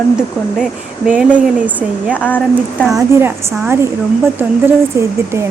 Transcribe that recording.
கொண்டு வேலைகளை செய்ய ஆரம்பித்தான். ஆதிரா, சாரி, ரொம்ப தொந்தரவு செய்துட்டேன்.